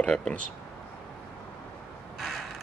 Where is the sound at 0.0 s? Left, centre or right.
Centre.